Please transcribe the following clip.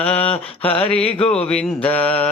Hari Govinda.